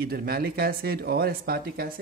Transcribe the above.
Either malic acid or aspartic acid.